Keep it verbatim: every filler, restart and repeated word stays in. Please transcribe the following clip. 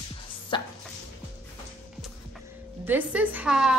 So this is how.